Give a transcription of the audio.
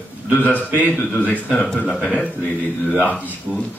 Deux aspects, deux extrêmes un peu de la palette, le hard discount.